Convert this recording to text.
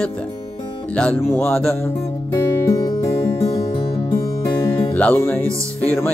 La almohada. La luna es firme.